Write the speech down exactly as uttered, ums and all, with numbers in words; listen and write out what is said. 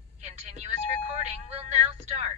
Continuous recording will now start.